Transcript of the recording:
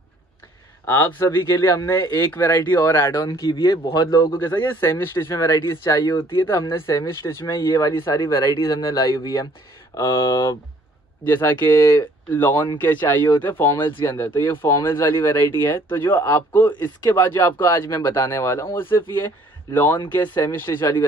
आप सभी के लिए हमने एक वैरायटी और ऐड ऑन की भी है। बहुत लोगों को कैसा ये सेमी स्टिच में वैरायटीज चाहिए होती है, तो हमने सेमी स्टिच में ये वाली सारी वैरायटीज हमने लाई हुई है। जैसा कि लॉन के चाहिए होते हैं फॉर्मल्स के अंदर, तो ये फॉर्मल्स वाली वैरायटी है। तो जो आपको इसके बाद जो आपको आज मैं बताने वाला हूँ वो सिर्फ ये लॉन के सेमी स्टिच वाली।